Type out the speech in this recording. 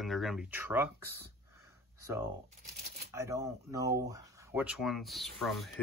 And they're going to be trucks. So I don't know which one's from